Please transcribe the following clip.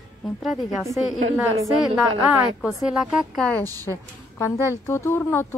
In pratica se la cacca esce quando è il tuo turno, tu